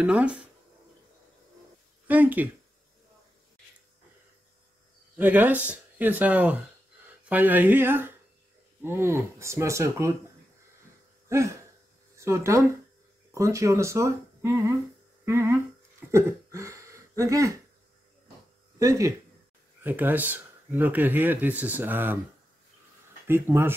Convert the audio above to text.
Knife. Thank you. Hey guys, here's our faiai here. Smells so good. Yeah, it's all done. Crunchy on the side. Okay. Thank you. Hey guys, look at here. This is big mushroom.